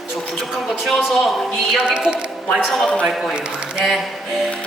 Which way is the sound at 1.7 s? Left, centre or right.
Centre.